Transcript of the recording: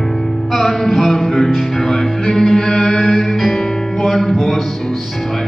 Another trifling day, one poor soul.